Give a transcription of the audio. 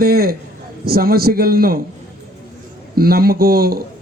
ಸಮಸ್ಯೆಗಳನ್ನು ನಮಗೂ.